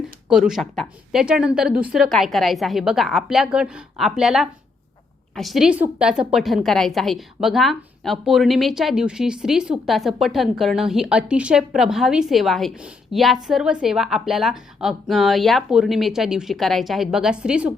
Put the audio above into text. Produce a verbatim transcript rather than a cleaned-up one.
करू शकता. त्याच्यानंतर दुसरं काय करायचं आहे बघा, आपल्याकड आपल्याला श्रीसुक्ताचं पठण करायचं आहे. बघा, पौर्णिमेच्या दिवशी श्रीसुक्ताचं पठण करणं ही अतिशय प्रभावी सेवा आहे. या सर्व सेवा आपल्याला या पौर्णिमेच्या दिवशी करायच्या आहेत. बघा, श्रीसुक्त.